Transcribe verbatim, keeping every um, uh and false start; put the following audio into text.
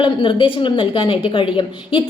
നിർദ്ദേശങ്ങളും നൽകാനായിട്ട് കഴിയും.